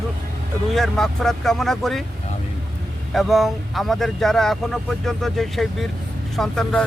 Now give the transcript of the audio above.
রুহের মাগফিরাত কামনা করি এবং আমাদের যারা এখনও পর্যন্ত যে সেই বীর সন্তানরা।